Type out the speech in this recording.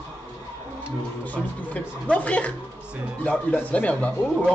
Le semi two frame. Non, frère, c'est la merde là. Oh,